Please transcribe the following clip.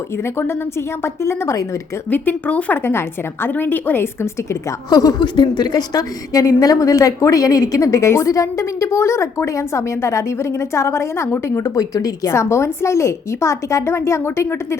ഇതിനെ കൊണ്ടൊന്നും ചെയ്യാൻ പറ്റില്ലെന്ന് പറയുന്നവർക്ക് വിത്തിൻ പ്രൂഫ് അടക്കം കാണിച്ചു തരാം. അതിനുവേണ്ടി ഒരു ice cream stick എടുക്കാം. ഓ, ഇതെന്തൊരു കഷ്ടം. ഞാൻ ഇന്നലെ മുതൽ റെക്കോർഡ് ചെയ്യാൻ ഇരിക്കുന്നുണ്ട് ഗൈസ്. ഒരു 2 മിനിറ്റ് പോലും റെക്കോർഡ് ചെയ്യാൻ സമയം തരാതെ ഇവരിങ്ങനെ ചറ പറയുന്ന അങ്ങോട്ടും ഇങ്ങോട്ടും പോയിക്കൊണ്ടിരിക്കുക. സംഭവം മനസ്സിലായില്ലേ? ഈ പാർട്ടിക്കാരുടെ വണ്ടി അങ്ങോട്ടും ഇങ്ങോട്ടും.